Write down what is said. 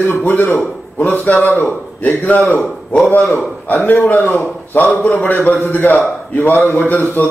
పూజలు, పునస్కారాలు, యజ్ఞాలు, హోమాలు అన్నీ కూడాను సానుకూలపడే పరిస్థితిగా ఈ వారం గోచరిస్తుంది.